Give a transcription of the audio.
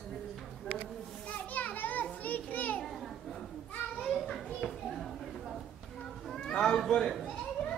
હા, ઉભો રે.